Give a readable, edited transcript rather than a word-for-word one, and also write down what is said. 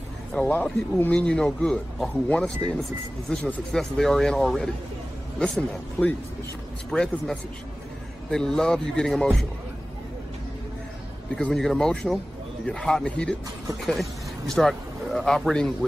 And a lot of people who mean you no good or who want to stay in the position of success that they are in already, listen now, please, spread this message. They love you getting emotional. Because when you get emotional, you get hot and heated, okay? You start operating with